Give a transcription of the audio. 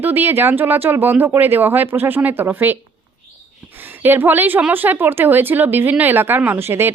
দিয়ে যান চলাচল বন্ধ করে দেওয়া হয় প্রশাসনের তরফে। এর ফলেই সমস্যায় পড়তে হয়েছিল বিভিন্ন এলাকার মানুষেদের।